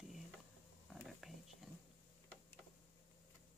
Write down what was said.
The other page in.